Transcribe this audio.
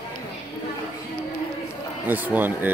This one is.